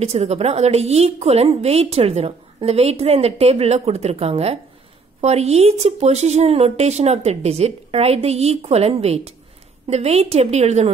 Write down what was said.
முடிச்சதுக்கப்புறம் அதோட equivalent wait எழுதணும். அந்த வெயிட் தான் இந்த டேபிளில் கொடுத்துருக்காங்க. For each positional notation of the digit, write the equivalent weight. இந்த வெயிட் எப்படி எழுதணும்?